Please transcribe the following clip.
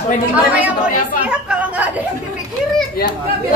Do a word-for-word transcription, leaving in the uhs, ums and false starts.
Apa yang mau disiap kalau nggak ada yang dipikirin? Ya.